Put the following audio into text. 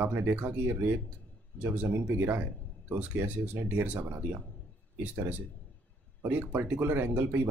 आपने देखा कि ये रेत जब ज़मीन पे गिरा है तो उसके ऐसे उसने ढेर सा बना दिया इस तरह से, और एक पर्टिकुलर एंगल पे ही।